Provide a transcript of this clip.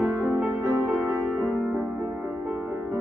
(no speech)